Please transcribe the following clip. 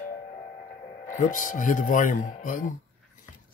Oops, I hit the volume button.